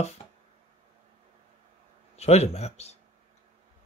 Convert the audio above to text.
Treasure maps.